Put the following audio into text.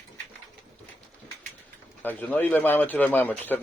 Także no ile mamy, tyle mamy.